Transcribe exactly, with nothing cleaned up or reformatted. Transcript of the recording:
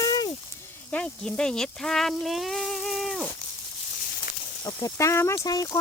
ย ยายกินได้เห็ดทานแล้ว เอากระตามาใส่ก่อน